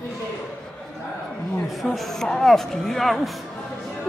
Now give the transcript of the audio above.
So soft, yeah. Oof.